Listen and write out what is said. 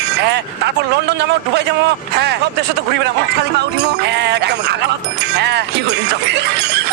হ্যাঁ, তারপর লন্ডন যাবো, দুবাই যাবো, হ্যাঁ, সব দেশে তো ঘুরি বেড়াবো। Burj Khalifa উঠিমো। হ্যাঁ, একদম। আদালত। হ্যাঁ। কি।